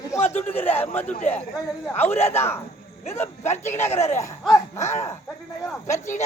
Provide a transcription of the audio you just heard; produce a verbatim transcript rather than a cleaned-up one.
அம்மா துட்டுக்கிற அம்மா துட்டு அவரே தான் ஏதோ பெட்டிக்கினே இருக்கிறாரு. பெட்டிக்கினே.